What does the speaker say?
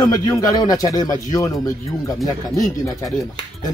Umejiunga leo na Chadema, jioni umejiunga miaka mingi na Chadema.